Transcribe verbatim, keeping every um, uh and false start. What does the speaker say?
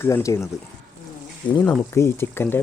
ചെയ്യുന്നത്. ഇനി നമുക്ക് ഈ ചിക്കന്റെ.